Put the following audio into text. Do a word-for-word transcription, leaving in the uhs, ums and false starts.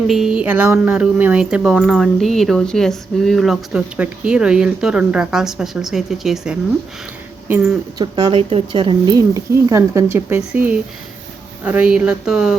అండి, ఎలా ఉన్నారు? మేమైతే బాగున్నామండి. ఈరోజు ఎస్వివి వ్లాగ్స్లో వచ్చేపటికి రొయ్యలతో రెండు రకాల స్పెషల్స్ అయితే చేశాను. చుట్టాలు అయితే వచ్చారండి ఇంటికి, ఇంకా అందుకని చెప్పేసి రొయ్యలతో.